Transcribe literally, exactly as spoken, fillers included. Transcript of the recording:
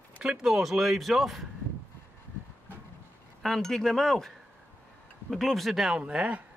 Clip those leaves off and dig them out. My gloves are down there.